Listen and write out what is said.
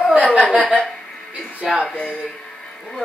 Good job, baby.